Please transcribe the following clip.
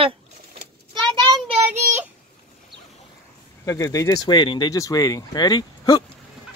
Go down, birdie. Look at they just waiting. They just waiting. Ready? Hoop.